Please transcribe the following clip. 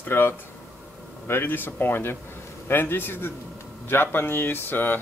Strat, very disappointing. And this is the Japanese